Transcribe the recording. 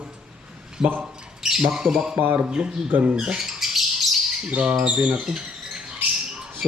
Back to back Parblo. Ganda. Grabe na to.